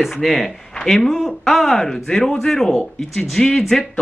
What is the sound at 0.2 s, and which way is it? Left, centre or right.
Speech, centre.